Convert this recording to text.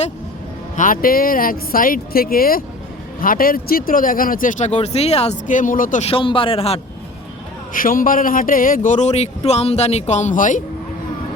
হাটের এক সাইড থেকে হাটের চিত্র দেখানোর চেষ্টা করছি। আজকে মূলত সোমবারের হাট। সোমবারের হাটে গরুর একটু আমদানি কম হয়।